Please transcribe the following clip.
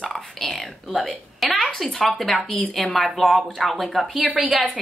Off and love it. And I actually talked about these in my vlog, which I'll link up here for you guys in